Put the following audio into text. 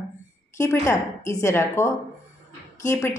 Keep it up, इसे रखो। Keep it.